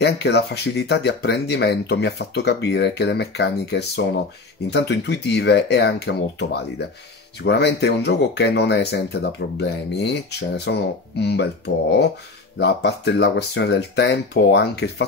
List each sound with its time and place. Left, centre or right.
0.0 s speech: left